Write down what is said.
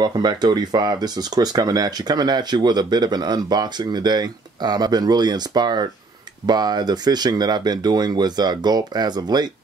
Welcome back to OD5. This is Chris coming at you with a bit of an unboxing today. I've been really inspired by the fishing that I've been doing with Gulp as of late.